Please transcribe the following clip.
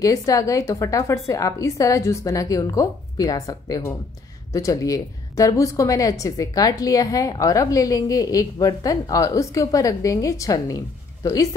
Guest आ गए तो फटाफट से आप इस तरह जूस बना के उनको पिला सकते हो। तो चलिए, तरबूज को मैंने अच्छे से काट लिया है और अब ले लेंगे एक बर्तन और उसके ऊपर रख देंगे छलनी। तो इस